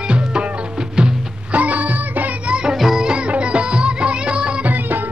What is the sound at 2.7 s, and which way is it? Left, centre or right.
Music, centre.